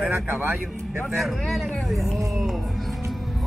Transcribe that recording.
Era caballo, qué perro.